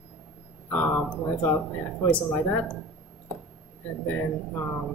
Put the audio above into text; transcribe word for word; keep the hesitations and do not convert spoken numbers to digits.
Um, whatever, yeah, probably something like that. And then um,